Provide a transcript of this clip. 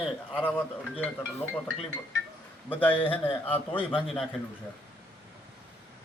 આરાવત જે લોકો તકલીફ બધાએ છે ને આ તોડી ભાંગી નાખેલું છે.